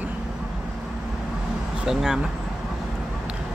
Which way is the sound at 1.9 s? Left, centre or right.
Centre.